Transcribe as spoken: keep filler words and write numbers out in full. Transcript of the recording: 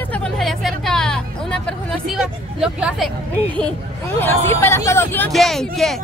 Cuando se le acerca una persona así, va, lo que hace así para todos los dientes. ¿Quién? ¿Quién?